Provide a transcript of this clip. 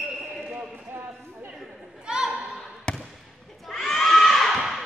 Go, good pass.